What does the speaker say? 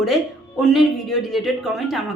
করে অন্যের video related comment আমাকে।